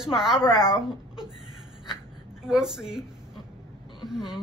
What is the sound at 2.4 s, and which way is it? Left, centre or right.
A woman's voice, centre.